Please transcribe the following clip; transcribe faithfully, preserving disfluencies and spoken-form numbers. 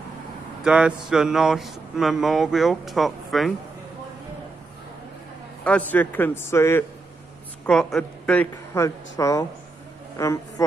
There's the nice memorial top thing. As you can see, it's got a big hotel in front.